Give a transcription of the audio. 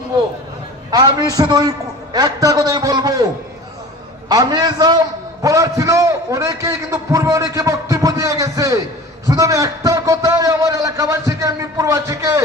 আমি শুধু একটা কথাই বলবো, আমি যা বলার ছিল অনেকেই কিন্তু পূর্বে অনেকে বক্তব্য দিয়ে গেছে, শুধু আমি একটা কথাই আমার এলাকাবাসীকে, মিরপুরবাসীকে।